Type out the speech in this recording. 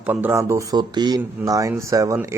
15230 97।